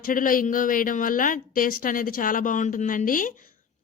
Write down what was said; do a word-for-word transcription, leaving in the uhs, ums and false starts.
పచ్చడిలో ఇంగువ వేయడం వల్ల టేస్ట్ అనేది చాలా బాగుంటుందండి.